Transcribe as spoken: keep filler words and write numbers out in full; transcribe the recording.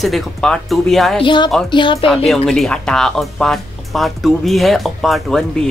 से देखो part two भी आया है और यहाँ यहाँ पे लिंक। अबे उंगली हटा, और part part two भी है और पार्ट वन भी।